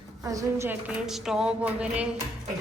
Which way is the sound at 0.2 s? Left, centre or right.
Centre.